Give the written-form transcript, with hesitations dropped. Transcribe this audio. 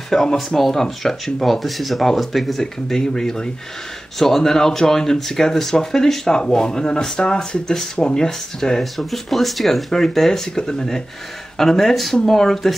Fit on my small damp stretching board. This is about as big as it can be really. So, and then I'll join them together. So I finished that one, and then I started this one yesterday. So I've just put this together. It's very basic at the minute. And I made some more of this.